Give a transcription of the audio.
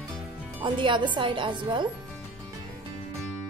On the other side as well.